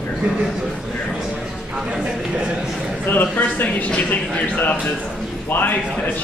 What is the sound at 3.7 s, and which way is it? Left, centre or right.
Speech, left.